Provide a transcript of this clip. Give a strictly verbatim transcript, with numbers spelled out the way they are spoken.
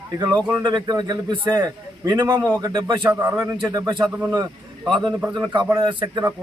ఇక లోకల్ ఉండే వ్యక్తులను గెలిపిస్తే మినిమం ఒక డెబ్బై శాతం, అరవై నుంచి డెబ్బై శాతం ఉన్న ఆదోని ప్రజలను కాపాడే శక్తి నాకు.